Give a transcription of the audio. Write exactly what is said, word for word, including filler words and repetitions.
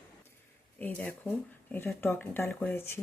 এই দেখো, এটা টক ডাল করেছি।